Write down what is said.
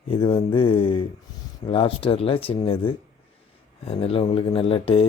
இது வந்து லாப்ஸ்டரில் சின்னது. அதனால் உங்களுக்கு நல்ல.